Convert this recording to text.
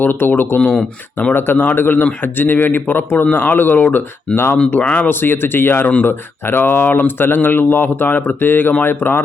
പുറത്തു കൊടുക്കുന്നു. നമ്മുടെയൊക്കെ നാടുകളിൽ നിന്നും ഹജ്ജിന് വേണ്ടി പുറപ്പെടുന്ന ആളുകളോട് നാം ദുആ വസിയത്ത് ചെയ്യാറുണ്ട്. ധാരാളം സ്ഥലങ്ങളിൽ അല്ലാഹു തആല പ്രത്യേകമായി.